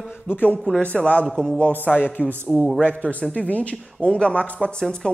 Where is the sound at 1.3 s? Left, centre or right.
Centre.